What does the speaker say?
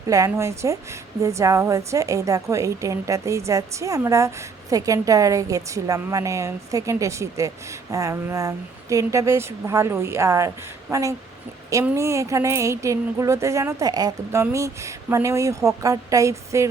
Plan হয়েছে যে যাওয়া হয়েছে। এই দেখো, এই ট্রেনটাতেই যাচ্ছি আমরা। সেকেন্ড টায়ারে গেছিলাম, মানে সেকেন্ড এসিতে। ট্রেনটা বেশ ভালোই। আর মানে এমনি এখানে এই ট্রেনগুলোতে জানো তো একদমই মানে ওই হকার টাইপসের।